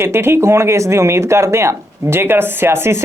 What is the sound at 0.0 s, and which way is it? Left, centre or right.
Speech, right.